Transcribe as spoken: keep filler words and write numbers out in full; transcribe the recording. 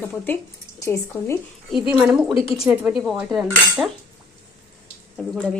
లేకపోతే చేసుకోండి. ఇవి మనము ఉడికించినటువంటి వాటర్ అన్నమాట. అవి కూడా.